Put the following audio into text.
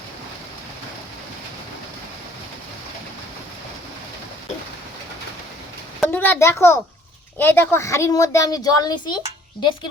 বন্ধুরা দেখো, এই দেখো হাঁড়ির মধ্যে আমি জল নিছি, ডেস্কির।